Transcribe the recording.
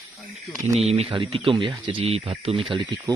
Ini megalitikum ya, jadi batu megalitikum.